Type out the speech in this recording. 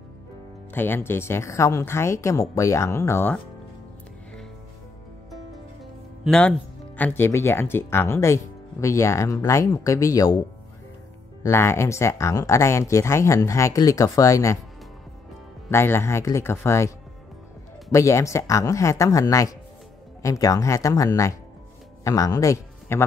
Thì anh chị sẽ không thấy cái mục bị ẩn nữa. Nên anh chị bây giờ anh chị ẩn đi. Bây giờ em lấy một cái ví dụ là em sẽ ẩn ở đây, anh chị thấy hình hai cái ly cà phê nè. Đây là hai cái ly cà phê. Bây giờ em sẽ ẩn hai tấm hình này. Em chọn hai tấm hình này, em ẩn đi. Em bấm.